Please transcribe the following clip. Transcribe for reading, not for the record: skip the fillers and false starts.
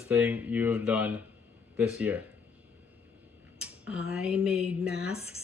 Thing you have done this year? I made masks.